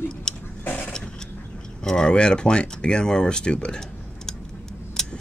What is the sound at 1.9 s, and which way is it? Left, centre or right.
Speech, centre.